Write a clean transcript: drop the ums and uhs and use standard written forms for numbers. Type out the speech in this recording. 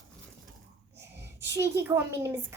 Şu iki kombinimiz.